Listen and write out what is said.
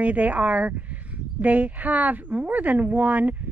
They have more than one